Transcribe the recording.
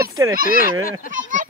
It's gonna hear it.